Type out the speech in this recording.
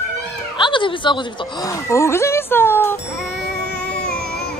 아구 재밌어, 아구 재밌어. 어구 재밌어.